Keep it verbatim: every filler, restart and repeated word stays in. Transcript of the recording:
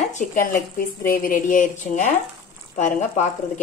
Chicken leg piece gravy ready ஆயிடுச்சுங்க. பாருங்க, பார்க்குறதுக்கு.